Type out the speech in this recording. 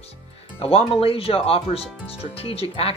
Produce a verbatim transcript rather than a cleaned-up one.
Now, while Malaysia offers strategic access